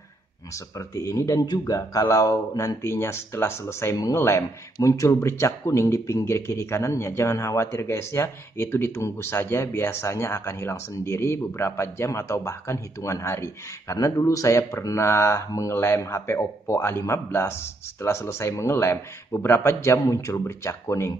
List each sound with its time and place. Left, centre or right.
0.7 s speech: left
1.4 s speech: left
3.9 s speech: left
4.2 s speech: left